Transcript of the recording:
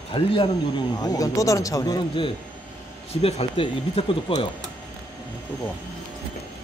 관리하는 요령이고. 아, 이건 또 다른 차원이에요? 이거는 이제 집에 갈 때 이 밑에 것도 꺼요. 끄고.